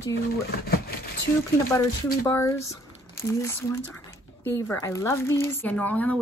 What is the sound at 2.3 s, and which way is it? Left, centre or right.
Speech, centre.